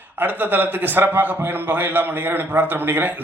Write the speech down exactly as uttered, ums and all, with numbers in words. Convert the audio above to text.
அடுத்த தளத்துக்கு சிறப்பாக பயணம் போக எல்லாம் இறைவனை பிரார்த்தனை பண்ணிக்கிறேன்.